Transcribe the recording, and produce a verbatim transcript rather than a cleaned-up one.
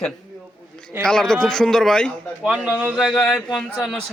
Colour তো খুব সুন্দর ভাই। অন্যান্য জায়গায় পঞ্চান্ন।